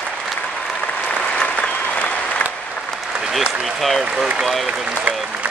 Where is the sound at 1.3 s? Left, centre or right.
Left.